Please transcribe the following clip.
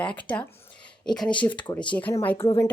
র্যাকটা এখানে শিফট করেছি। এখানে মাইক্রোওভেনটা।